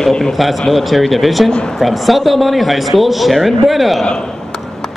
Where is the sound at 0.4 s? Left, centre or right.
Centre.